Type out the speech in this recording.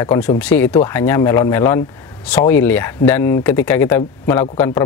Konsumsi itu hanya melon-melon soil ya. Dan ketika kita melakukan